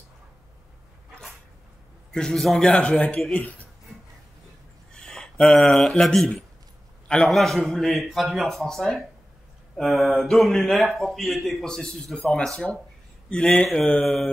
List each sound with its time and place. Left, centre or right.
2.1 s a man's voice: centre
4.9 s a sound: centre
5.7 s a man's voice: centre
14.0 s a man's voice: centre